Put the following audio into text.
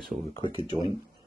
Sort of a quicker joint.